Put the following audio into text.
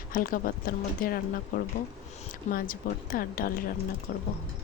হালকা পাতলার মধ্যে রান্না করব, মাছ ভর্তা আর ডাল রান্না করব।